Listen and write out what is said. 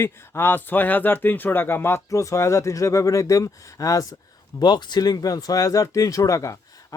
আর 6300 টাকা, মাত্র 6300 টাকা পাবেন একদম box ceiling fan, 6300 টাকা।